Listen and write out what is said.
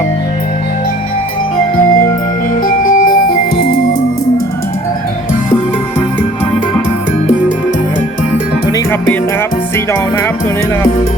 ตัวนี้ขับเบสนะครับ4ดอกนะครับตัวนี้นะครับ